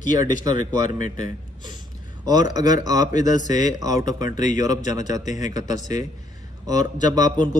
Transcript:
की additional requirement है। और अगर आप इधर से out of country Europe जाना चाहते हैं कतर से, और जब आप उनको